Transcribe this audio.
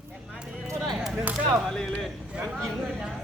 1-9 เลย